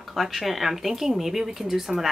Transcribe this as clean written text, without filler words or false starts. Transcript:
Collection, and I'm thinking maybe we can do some of that.